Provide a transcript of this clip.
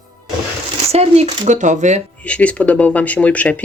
Sernik gotowy. Jeśli spodobał Wam się mój przepis,